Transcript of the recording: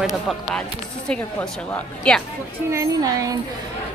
The book bags. Let's just take a closer look. Yeah, $14.99.